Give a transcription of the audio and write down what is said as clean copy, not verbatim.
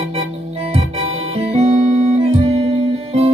(no speech)